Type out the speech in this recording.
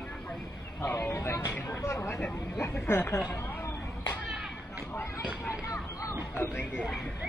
好，thank you。好，thank you。